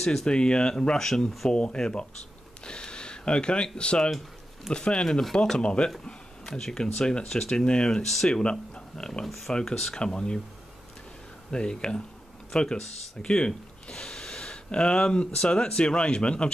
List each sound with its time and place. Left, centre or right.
0.0 s speech: centre
0.3 s speech: left
2.6 s a sound: left
4.7 s speech: centre
8.0 s speech: centre
8.3 s speech: left
11.5 s speech: left